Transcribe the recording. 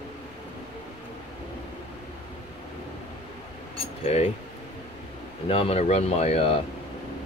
Okay, and now I'm going to run my